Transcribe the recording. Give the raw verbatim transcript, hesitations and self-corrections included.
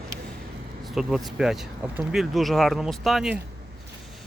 сто двадцять п'ять. Автомобіль в дуже гарному стані.